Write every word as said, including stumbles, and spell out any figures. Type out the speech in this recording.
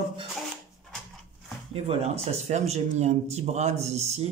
Et voilà, ça se ferme. J'ai mis un petit brad ici.